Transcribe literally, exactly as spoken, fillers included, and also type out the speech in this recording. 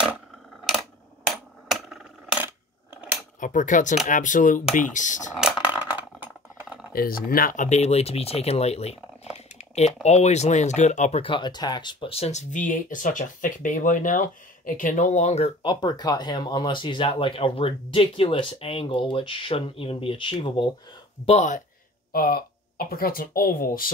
Uppercut's an absolute beast. It is not a Beyblade to be taken lightly. It always lands good uppercut attacks, but since V eight is such a thick Beyblade now, it can no longer uppercut him unless he's at like a ridiculous angle, which shouldn't even be achievable. But uh, uppercut's an oval, so